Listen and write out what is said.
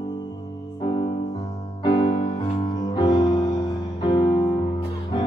For I